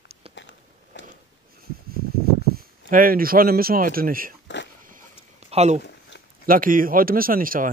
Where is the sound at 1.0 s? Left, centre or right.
Left.